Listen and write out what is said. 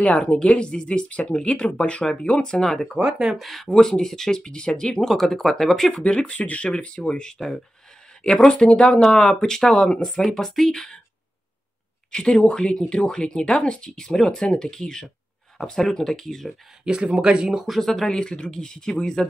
Мицеллярный гель, здесь 250 мл, большой объем, цена адекватная, 86,59, ну как адекватная. Вообще Фаберлик все дешевле всего, я считаю. Я просто недавно почитала свои посты четырехлетней, трехлетней давности и смотрю, а цены такие же. Абсолютно такие же. Если в магазинах уже задрали, если другие сетевые задрали.